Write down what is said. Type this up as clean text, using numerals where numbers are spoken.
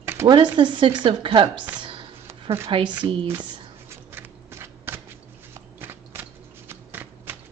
What is the Six of Cups for Pisces?